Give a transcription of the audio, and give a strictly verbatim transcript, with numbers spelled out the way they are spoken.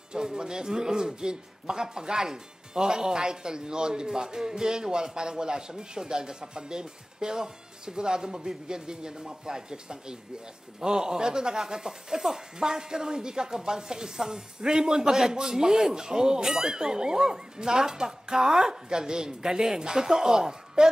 Manes, di ba si Jean Macapagal? Oo. Siyang title noon, di ba? Ngayon, wala, parang wala siyang show dahil nasa pandemic. Pero sigurado mabibigyan din niya ng mga projects ng A B S, di ba? Oo. Pero nakakatawa. Ito, bakit ka naman hindi kakaban sa isang Raymond Bagatsing. Raymond Bagatsing, Oo, di ba? totoo. Napaka galing. Galing. Totoo. Pero